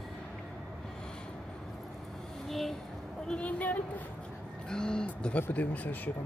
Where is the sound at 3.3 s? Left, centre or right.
Left.